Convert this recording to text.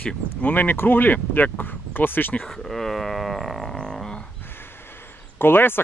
Вони не круглі, як в класичних колесах.